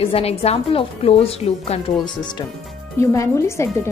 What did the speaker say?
is an example of closed loop control system. You manually set the